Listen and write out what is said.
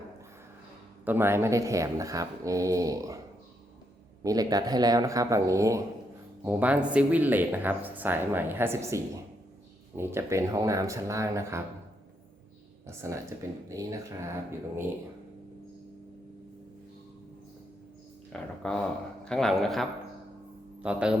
ต้นไม้ไม่ได้แถมนะครับ นี่ มีเหล็กดัดให้แล้วนะครับ หลังนี้ หมู่บ้านซิวิลเลจนะครับ สายใหม่ 54 นี้จะเป็นห้องน้ำชั้นล่างนะครับ ลักษณะจะเป็นแบบนี้นะครับ อยู่ตรงนี้ แล้วก็ข้างหลังนะครับ ต่อเติม